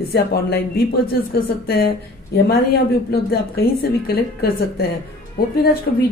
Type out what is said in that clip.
इसे आप ऑनलाइन भी परचेज कर सकते हैं, ये हमारे यहाँ भी उपलब्ध है, आप कहीं से भी कलेक्ट कर सकते हैं। होप मेरा आज का वीडियो।